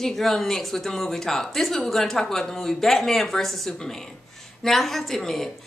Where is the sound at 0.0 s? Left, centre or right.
Centre.